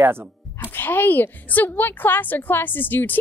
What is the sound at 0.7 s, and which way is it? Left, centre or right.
A woman's voice, left.